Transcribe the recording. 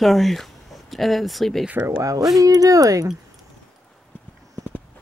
Sorry. And then sleeping for a while. What are you doing?